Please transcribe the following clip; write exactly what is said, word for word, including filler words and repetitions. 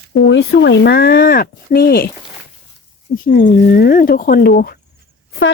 อุ้ยสวยมาก นี่ อื้อหือทุกคนดู